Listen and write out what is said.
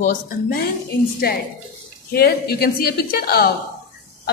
Was a man instead. Here you can see a picture of a